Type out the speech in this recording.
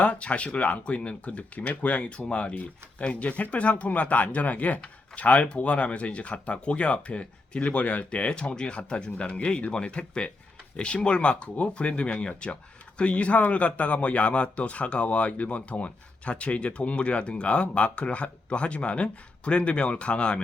자식을 안고 있는 그 느낌의 고양이 두 마리. 그러니까 이제 택배 상품을 갖다 안전하게 잘 보관하면서 이제 갖다 고객 앞에 딜리버리 할 때 정중히 갖다 준다는 게 일본의 택배 심볼 마크고 브랜드명이었죠. 그 이 상황을 갖다가 뭐 야마토, 사가와 일본통은 자체 이제 동물이라든가 마크를 또 하지만은 브랜드명을 강화하면서.